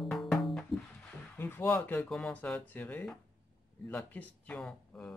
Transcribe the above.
Une fois qu'elle commence à être serrée, la question.